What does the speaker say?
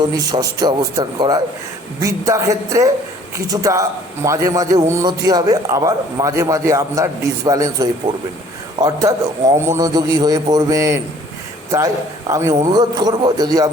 শনি ষষ্ঠে অবস্থান করায় বিদ্যাক্ষেত্রে কিছুটা মাঝে মাঝে উন্নতি হবে, আবার মাঝে মাঝে আপনার ডিসব্যালেন্স হয়ে পড়বেন, অর্থাৎ অমনোযোগী হয়ে পড়বেন। তাই আমি অনুরোধ করব, যদি আপনি